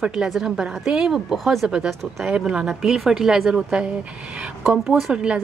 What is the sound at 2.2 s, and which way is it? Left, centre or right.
A woman's voice, centre.